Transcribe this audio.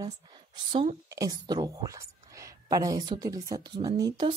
Son esdrújulas. Para eso utiliza tus manitos.